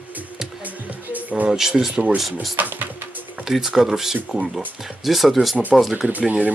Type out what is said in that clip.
480. 30 кадров в секунду. Здесь, соответственно, паз для крепления.